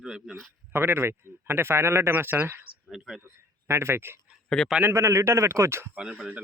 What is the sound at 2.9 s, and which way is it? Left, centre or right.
Speech, centre.